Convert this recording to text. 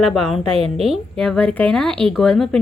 బాగుంటాయండి. ఎవరికైనా ఈ గోధుమ పిండి.